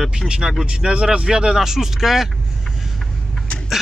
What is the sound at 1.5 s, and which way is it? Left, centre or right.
Speech, centre.